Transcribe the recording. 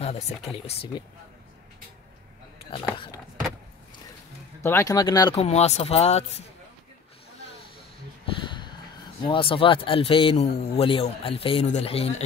هذا سلك ال USB الآخر. طبعا كما قلنا لكم مواصفات 2000 واليوم 2000 وذا الحين.